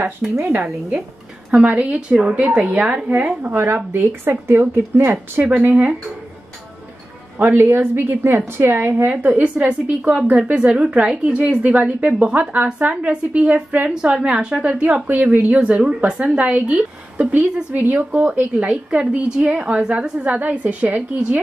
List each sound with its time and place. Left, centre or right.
0.2 s speech: centre
1.5 s a woman's voice: centre
7.3 s a woman's voice: right
9.1 s a woman's voice: centre